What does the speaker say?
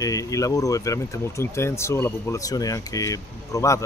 Il lavoro è veramente molto intenso, la popolazione è anche provata.